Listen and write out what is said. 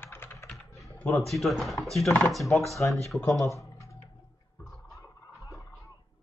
Bruder, zieht euch jetzt die Box rein, die ich bekommen habe.